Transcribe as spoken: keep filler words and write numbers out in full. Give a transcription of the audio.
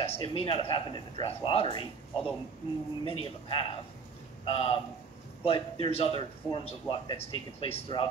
It may not have happened in the draft lottery, although many of them have. Um, but there's other forms of luck that's taken place throughout.